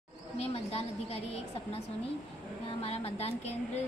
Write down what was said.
मैं मतदान अधिकारी एक सपना सोनी। यहाँ हमारा मतदान केंद्र।